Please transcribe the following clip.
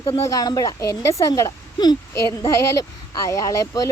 കാണുമ്പോഴാണ് എന്റെ സങ്കടം. എന്തായാലും അയാളെപ്പോലെ.